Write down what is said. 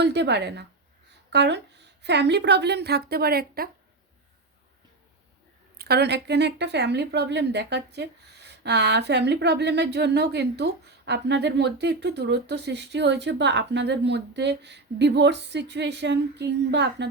বলতে পারে না, কারণ ফ্যামিলি প্রবলেম থাকতে পারে একটা, কারণ এখানে একটা ফ্যামিলি প্রবলেম দেখাচ্ছে। ফ্যামিলি প্রবলেমের জন্য কিন্তু আপনাদের মধ্যে একটু দূরত্ব সৃষ্টি হয়েছে, বা আপনাদের মধ্যে ডিভোর্স সিচুয়েশান কিংবা আপনাদের।